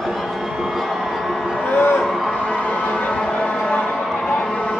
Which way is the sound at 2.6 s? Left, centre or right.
Left.